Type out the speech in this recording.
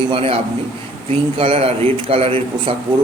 পরিমাণে আপনি pink colour আর red কালারের পোশাক পরুন।